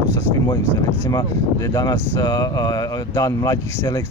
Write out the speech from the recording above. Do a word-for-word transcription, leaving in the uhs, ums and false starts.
Sa svim mojim selekcijama, da je danas dan mlađih selekcija.